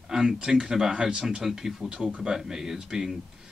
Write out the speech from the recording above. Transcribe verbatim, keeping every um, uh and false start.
And thinking about how sometimes people talk about me as being